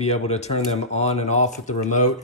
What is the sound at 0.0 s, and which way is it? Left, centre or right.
Speech, centre.